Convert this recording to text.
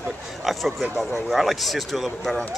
But I feel good about where we are. I like to see us do a little bit better on